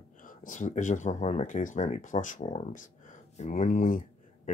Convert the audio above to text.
It's just my case many plush forms. And when we.